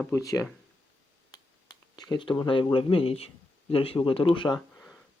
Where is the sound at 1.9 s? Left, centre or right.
Left.